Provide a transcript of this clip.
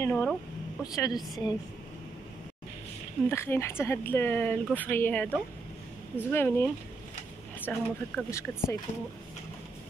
اورو و99. مدخلين حتى هاد ال gaufrier هادو زوينين حتى هما هكا باش كتصايبوا.